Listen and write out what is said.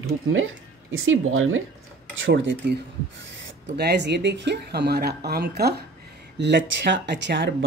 धूप में इसी बॉल में छोड़ देती हूँ। तो गाइस ये देखिए हमारा आम का लच्छा अचार।